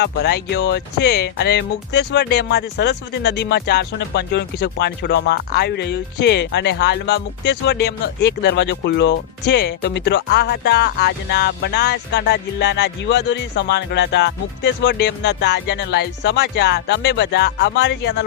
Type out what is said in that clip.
ભરાઈ ગયો છે અને મુક્તેશ્વર ડેમમાંથી સરસ્વતી નદીમાં 495 ક્યુસેક પાણી છોડવામાં આવી રહ્યું છે અને હાલમાં મુક્તેશ્વર ડેમનો એક દરવાજો ખુલ્લો છે. તો મિત્રો, આ હતા આજના બનાસકાંઠા જિલ્લાના જીવાદોરી સમાન ગણાતા મુક્તેશ્વર ડેમના તાજા અને લાઈવ સમાચાર. તમે બધા અમારી ચેનલ.